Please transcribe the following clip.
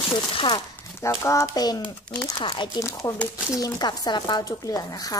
ชุดค่ะ แล้วก็เป็นนี่ค่ะไอติมโคนวิปครีมกับซาลาเปาจุกเหลืองนะคะ